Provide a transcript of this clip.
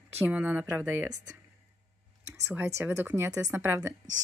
Kim ona naprawdę jest? Słuchajcie, według mnie to jest naprawdę